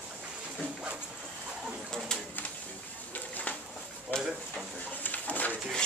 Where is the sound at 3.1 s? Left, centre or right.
Left.